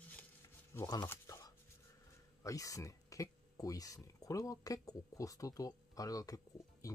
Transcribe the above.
わかんなかったわ。あ、いいっすね。結構いいっすね。これは結構コストと、あれが結構いい。